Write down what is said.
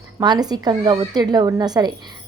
మానసికంగా ఒత్తిడిలో ఉన్నా సరే.